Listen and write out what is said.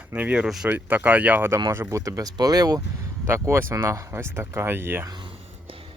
Не вірю, що така ягода може бути без поливу. Так ось вона ось така є.